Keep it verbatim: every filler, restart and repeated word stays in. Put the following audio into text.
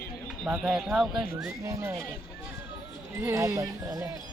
બાઘાએ ખાવ કાઢ્યું, રૂપિયો ન આપ્યો. આપ્યા લે.